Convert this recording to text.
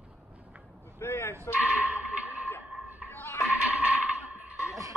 Today I saw you like a ninja.